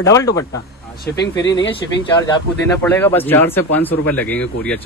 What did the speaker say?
Double दुपट्टा। हाँ, shipping free नहीं है, शिपिंग चार्ज आपको देना पड़ेगा, बस 400 से 500 रुपए लगेंगे कोरियर।